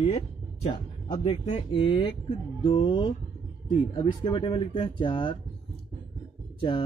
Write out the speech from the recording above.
ये 4। अब देखते हैं 1 2 3। अब इसके बटे में लिखते हैं 4 4।